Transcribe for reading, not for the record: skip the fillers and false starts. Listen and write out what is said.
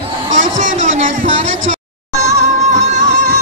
Also known as Bharat.